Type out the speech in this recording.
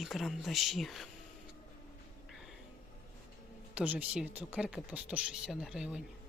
Карандаші. Тоже всі цукерки по 160 гривень.